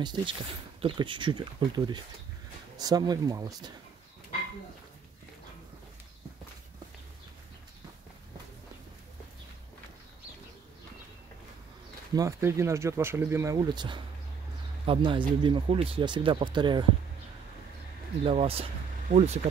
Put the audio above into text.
Местечко, только чуть-чуть окультурить. Самую малость. Ну а впереди нас ждет ваша любимая улица. Одна из любимых улиц. Я всегда повторяю для вас. Улицы,